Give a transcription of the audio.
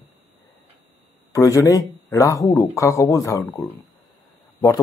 প্রয়োজনে রাহু রক্ষা কবচ ধারণ করুন।